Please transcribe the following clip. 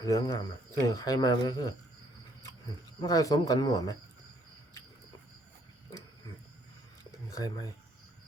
เหลืองงามอ่ะส่วนไข่มาไม่คือ มันไข่สมกันหมดไหม เป็นไข่ไหม